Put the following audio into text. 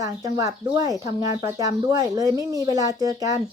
ต่างจังหวัดด้วยทำงานประจำด้วย เลยไม่มีเวลาเจอกัน